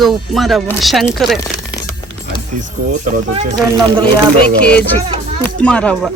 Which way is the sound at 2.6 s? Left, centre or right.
Right.